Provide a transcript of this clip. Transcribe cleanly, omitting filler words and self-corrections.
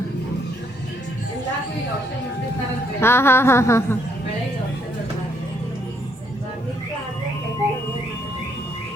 ಹಾಂ ಹಾಂ ಹಾಂ ಹಾಂ ಹಾಂ.